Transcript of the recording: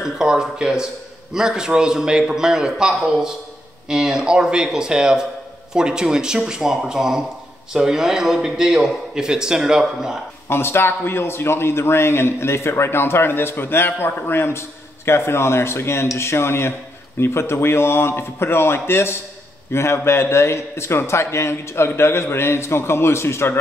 Cars because America's roads are made primarily of potholes, and all our vehicles have 42-inch Super Swampers on them. So, you know, it ain't really a big deal if it's centered up or not. On the stock wheels, you don't need the ring, and they fit right down tight to this, but with the aftermarket rims, it's got to fit on there. So again, just showing you, when you put the wheel on, if you put it on like this, you're gonna have a bad day. It's gonna tighten down and get you ugga duggas, but then it's gonna come loose when you start driving.